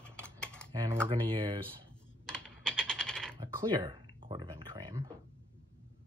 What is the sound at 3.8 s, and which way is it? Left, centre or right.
Speech, centre.